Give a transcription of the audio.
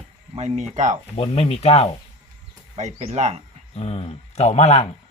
ไม่มีเก้า บนไม่มีเก้า ไปเป็นล่าง เก่ามาล่าง